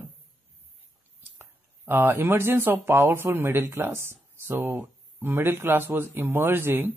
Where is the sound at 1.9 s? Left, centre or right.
Right.